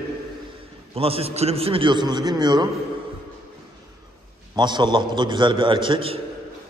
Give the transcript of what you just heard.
Buna siz külümsü mü diyorsunuz bilmiyorum. Maşallah bu da güzel bir erkek.